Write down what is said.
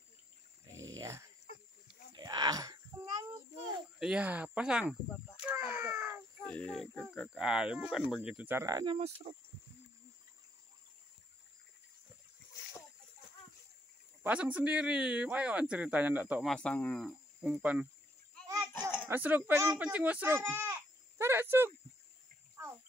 Iya. Ya. Iya, pasang. Iya, bukan begitu caranya, Mas Ruk. Pasang sendiri. Bagaimana ceritanya ndak tahu masang umpan. Asruk, pegang pancing, Mas Ruk. Tarik, Suk.